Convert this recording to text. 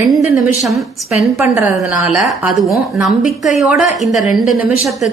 2 நிமிஷம் ஸ்பெண்ட் பண்றதுனால, அதுவும் நம்பிக்கையோட இந்த 2 நிமிஷத்துக்கு.